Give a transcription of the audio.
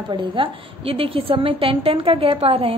पड़ेगा। ये देखिए सब में 10 10 का गैप आ रहा है।